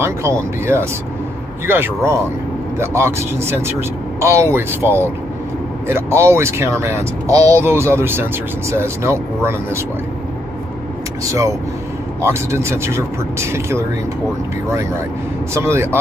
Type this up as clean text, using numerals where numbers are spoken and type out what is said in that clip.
I'm calling BS, you guys are wrong. The oxygen sensors always followed. It always countermands all those other sensors and says, no, we're running this way. So oxygen sensors are particularly important to be running right. Some of the